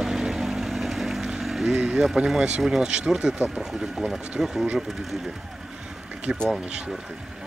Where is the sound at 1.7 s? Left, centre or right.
Centre.